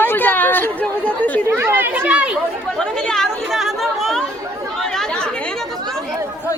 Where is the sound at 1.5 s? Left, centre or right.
Right.